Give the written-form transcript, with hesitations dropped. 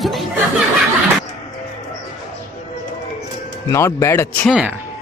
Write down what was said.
Not bad, अच्छे हैं।